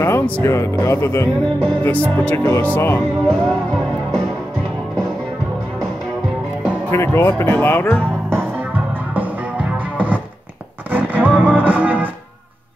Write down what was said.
Sounds good, other than this particular song. Can it go up any louder?